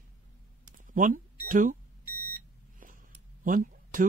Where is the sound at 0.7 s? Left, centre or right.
Right.